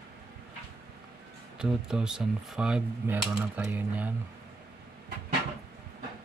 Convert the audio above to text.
2005, meron na tayo niyan.